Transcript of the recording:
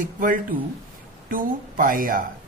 Equal to 2 pi r.